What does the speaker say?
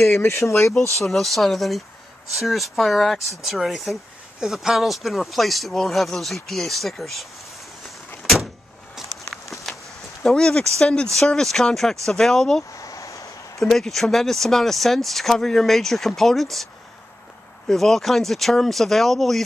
Emission labels, so no sign of any serious prior accidents or anything. If the panel's been replaced, it won't have those EPA stickers. Now we have extended service contracts available that make a tremendous amount of sense to cover your major components. We have all kinds of terms available.